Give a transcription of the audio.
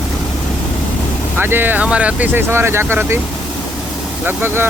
આજે અમારે અતિશય સવારે ઝાકર હતી, લગભગ.